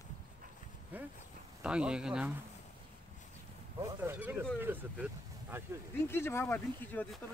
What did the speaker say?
땅이 그냥. 링키지 봐봐, 링키지 어디 떨어.